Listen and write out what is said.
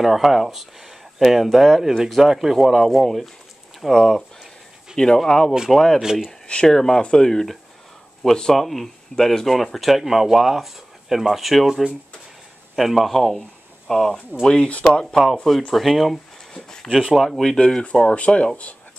In our house. And that is exactly what I wanted. You know, I will gladly share my food with something that is going to protect my wife and my children and my home. We stockpile food for him just like we do for ourselves.